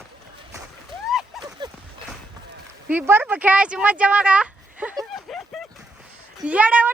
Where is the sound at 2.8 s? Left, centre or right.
Centre.